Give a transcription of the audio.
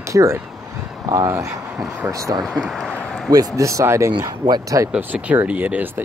Secure it. First starting with deciding what type of security it is that